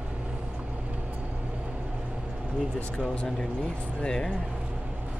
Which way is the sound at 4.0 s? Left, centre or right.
Centre.